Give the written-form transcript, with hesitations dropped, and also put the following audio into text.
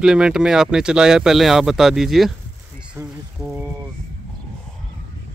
Implement में आपने चलाया है, पहले आप बता दीजिए। इसको।